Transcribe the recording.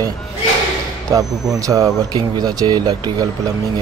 तो आपको कौन सा वर्किंग वीज़ा चाहिए, इलेक्ट्रिकल, प्लम्बिंग।